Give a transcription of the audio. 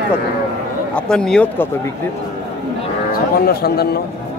কত আপনার নিয়ত কত বিক্রির? 56 57।